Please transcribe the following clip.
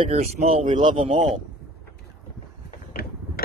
Big or small, we love them all.